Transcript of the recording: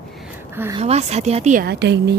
Awas, hati-hati ya, ada ini.